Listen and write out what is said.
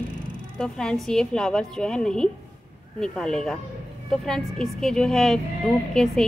तो फ्रेंड्स ये फ्लावर्स जो है नहीं निकालेगा। तो फ्रेंड्स इसके जो है धूप के से।